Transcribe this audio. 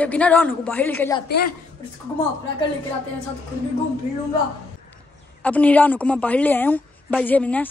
जबकि ना रानो को बाहर लेकर जाते हैं और इसको घुमा फिरा कर लेकर आते हैं, साथ खुद भी घूम फिर लूंगा। अपनी रानो को मैं बाहर ले आया हूँ। भाई जी ना।